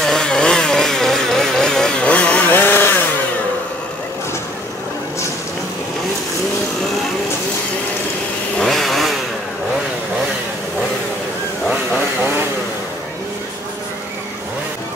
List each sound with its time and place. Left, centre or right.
0.0 s chainsaw: centre
2.5 s chainsaw: left
8.5 s chainsaw: centre